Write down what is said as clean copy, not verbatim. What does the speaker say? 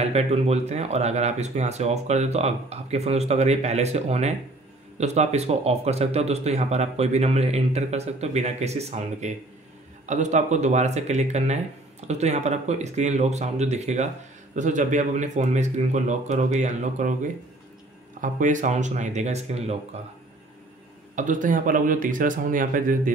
Dial pad tone बोलते हैं। और अगर आप इसको यहाँ से ऑफ कर दो तो आपके फ़ोन दोस्तों अगर ये पहले से ऑन है दोस्तों आप इसको ऑफ कर सकते हो। दोस्तों यहाँ पर आप कोई भी नंबर इंटर कर सकते हो बिना किसी साउंड के। अब दोस्तों आपको दोबारा से क्लिक करना है। दोस्तों यहाँ पर आपको screen lock sound जो दिखेगा, दोस्तों जब भी आप अपने फ़ोन में स्क्रीन को लॉक करोगे या अनलॉक करोगे आपको ये साउंड सुनाई देगा स्क्रीन लॉक का। अब दोस्तों यहाँ पर आपको जो तीसरा साउंड यहाँ पे।